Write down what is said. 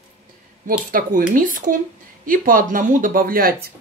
Вот в такую миску. И по одному добавлять.